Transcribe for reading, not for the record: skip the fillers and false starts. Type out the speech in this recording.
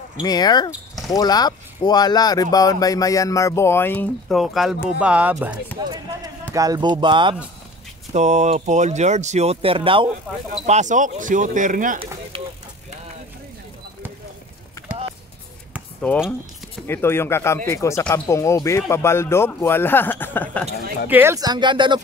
Mir, pull up, wala. Rebound by Myanmar Boy to Calvo Bob. Calvo Bob to Paul George, shooter daw. Pasok, shooter nga. Tong, ito yung kakampi ko sa Kampong Obi, pabaldog, wala. Kills, ang ganda no.